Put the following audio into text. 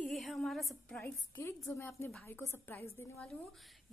ये है हमारा सरप्राइज केक जो मैं अपने भाई को सरप्राइज देने वाली हूँ।